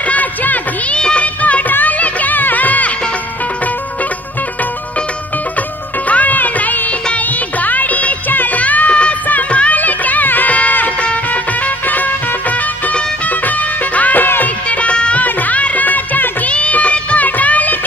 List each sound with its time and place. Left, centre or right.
0.0 s music: left
0.9 s music of bollywood: left
5.6 s music of bollywood: left
11.0 s music: left
14.7 s music of bollywood: left
15.2 s music: left